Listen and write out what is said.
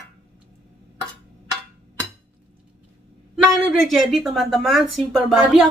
Nah, ini udah jadi teman-teman, simple banget. Tadi